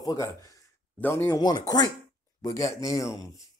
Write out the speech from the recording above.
Motherfucker don't even want to crank. But goddamn,